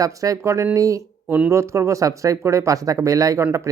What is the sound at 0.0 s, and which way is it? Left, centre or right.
Speech, right.